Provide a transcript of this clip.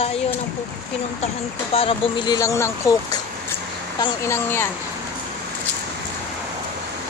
Layo ng pinuntahan ko para bumili lang ng Coke. Tanginang yan.